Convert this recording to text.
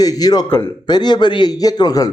ஹீரோக்கள், பெரிய பெரிய இயக்குநர்கள்.